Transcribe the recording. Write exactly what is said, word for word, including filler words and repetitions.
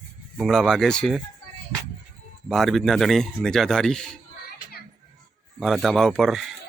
ભૂંગળા વાગે છે. બાર બીજના ધણી નેજાધારી મારા ધાબા ઉપર.